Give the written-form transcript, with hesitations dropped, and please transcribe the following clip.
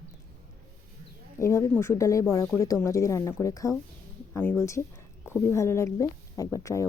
এভাবে মুসুর ডালের বড়া করে তোমরা যদি রান্না করে খাও, আমি বলছি খুবই ভালো লাগবে, একবার ট্রাই।